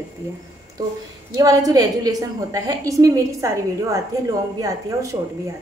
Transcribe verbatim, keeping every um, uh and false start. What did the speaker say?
लगती है। तो ये वाला जो रेजुलेशन होता है इसमें मेरी सारी वीडियो आती है, लॉन्ग भी आती है और शॉर्ट भी आती है।